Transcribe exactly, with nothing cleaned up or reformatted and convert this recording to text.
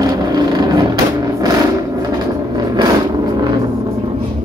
(no speech)